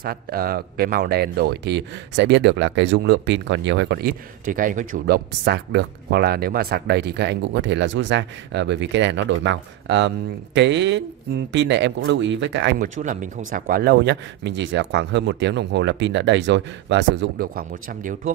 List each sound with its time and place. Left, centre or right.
0.0 s speech: right